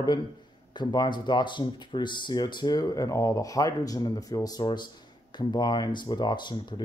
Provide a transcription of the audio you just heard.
Carbon combines with oxygen to produce CO2, and all the hydrogen in the fuel source combines with oxygen to produce.